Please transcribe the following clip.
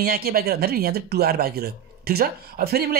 यहाँ के बाँकी रह्यो भन्दाखेरि यहाँ चाहिँ 2r बाँकी रह्यो, ठिक छ। अब फेरि मैले।